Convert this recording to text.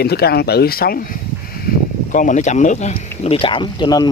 Thức ăn tự sống. Con mình nó chậm nước nó bị cảm cho nên.